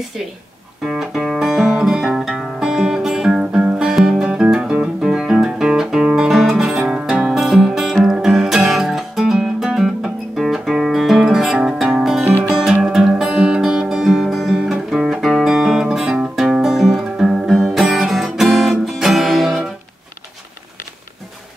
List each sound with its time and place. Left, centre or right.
0.8 s music: centre
14.6 s guitar: centre
16.3 s music: centre